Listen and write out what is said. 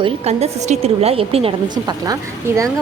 கோயில் கந்த சஷ்டி திருவிழா எப்படி நடந்துச்சுன்னு பார்க்கலாம். இதாங்க.